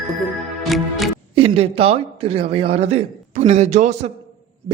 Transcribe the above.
இன்று தாய் திரு அவையானது புனித ஜோசப்.